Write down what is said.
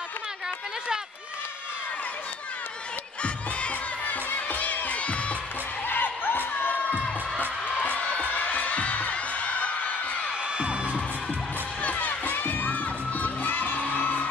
Come on, girl, finish up.